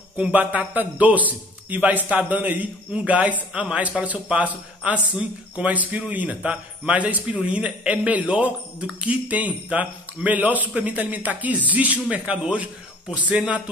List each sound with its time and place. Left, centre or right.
0.3 s speech: right